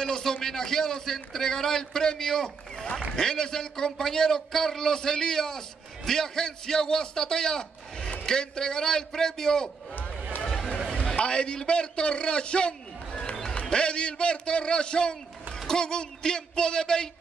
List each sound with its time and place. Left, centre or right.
0.0 s a man's voice: centre
11.1 s a man's voice: left